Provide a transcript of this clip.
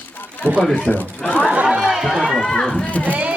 못 가겠어요. 못 갈 것 같아요.